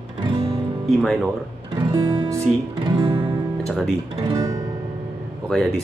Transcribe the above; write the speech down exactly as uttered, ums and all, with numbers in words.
E minor, C, at saka D. O kaya D.